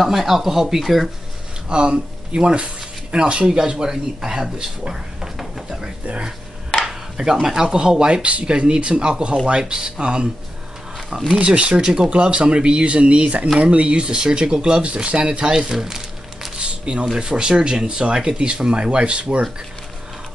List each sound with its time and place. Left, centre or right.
0.0 s speech: centre
1.7 s speech: right
3.4 s speech: right
6.9 s speech: centre
8.1 s speech: right
8.5 s speech: right
11.3 s speech: right
11.8 s speech: right
12.1 s speech: right
14.0 s speech: right
15.2 s speech: right
16.5 s a sound: right
17.1 s speech: right